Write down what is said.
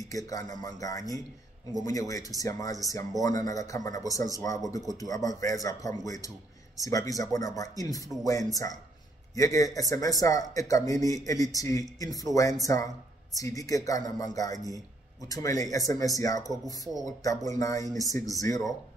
Kekana Manganyi ungomunye wethu, siyamazi, siyambona nakakhamba nabosaziwako begodu abaveza phambi kwethu, sibabiza bona ma-influencer. Yeke SMS-a egameni elithi influencer Tshidi Kekana Manganyi, uthumele i-SMS yakho ku-49960.